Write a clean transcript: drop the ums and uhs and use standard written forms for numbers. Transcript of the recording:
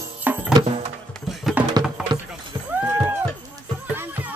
Who wants to come to the